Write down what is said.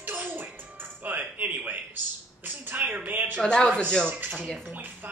Do it. But anyways, this entire mansion. Oh, that was a joke, I'm guessing.